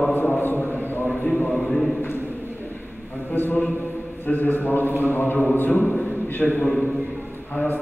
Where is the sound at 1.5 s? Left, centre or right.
Centre.